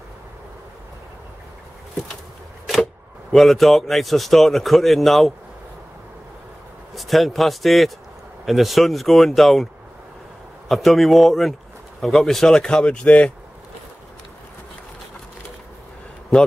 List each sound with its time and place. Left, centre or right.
3.3 s a man's voice: centre
7.0 s a man's voice: centre
10.7 s a man's voice: centre
12.5 s speech: centre